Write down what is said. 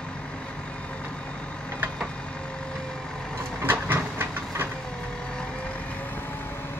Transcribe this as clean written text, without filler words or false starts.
(no speech)